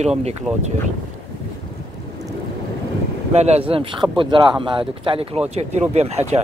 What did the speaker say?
ديرهم les clôtures، ما لازمش. خبوا الدراهم هذوك تاع les clôtures، ديروا بهم حاجة.